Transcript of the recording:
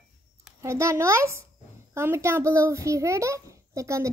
Heard that noise? Comment down below if you heard it. Click on the